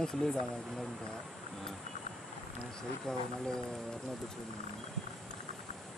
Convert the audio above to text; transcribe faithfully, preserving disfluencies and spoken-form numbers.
சொல்லியிருக்காங்க இதுமாதிரின்ட்டு. சரிப்பா, ஒரு நாள் வரணும் அப்படின்னு சொல்லியிருந்தாங்க.